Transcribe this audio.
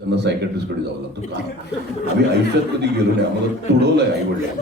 त्यांना सायकॅट्रिस्टकडे जावं लागतं. का? आम्ही आयुष्यात कधी गेलो नाही, आम्हाला तुडवलं आहे आई वडिलांनी.